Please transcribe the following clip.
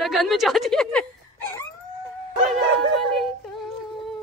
गंद मचा दिया।